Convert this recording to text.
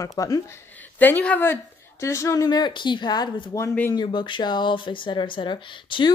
Button. Then you have a traditional numeric keypad with 1 being your bookshelf, etc., etc. 2